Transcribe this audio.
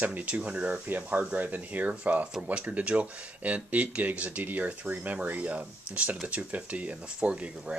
7200 RPM hard drive in here from Western Digital, and 8 gigs of DDR3 memory instead of the 250 and the 4 gig of RAM.